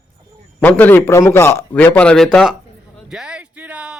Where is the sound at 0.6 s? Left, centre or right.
Centre.